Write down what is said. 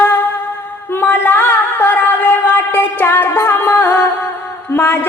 मला करावे वाटे चारधाम. माझ्या.